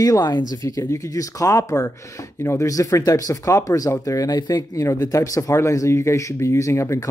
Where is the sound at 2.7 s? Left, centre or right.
Left.